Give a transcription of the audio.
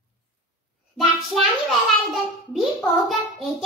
Dakshayani Velayudhan, B Pokker, AK.